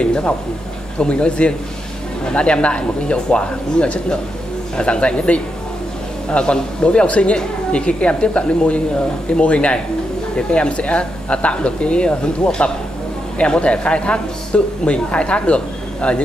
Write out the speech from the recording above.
Lớp học thông minh nói riêng đã đem lại một cái hiệu quả cũng như là chất lượng giảng dạy nhất định. Còn đối với học sinh ấy, thì khi các em tiếp cận với cái mô hình này thì các em sẽ tạo được cái hứng thú học tập, các em có thể khai thác, tự mình khai thác được những.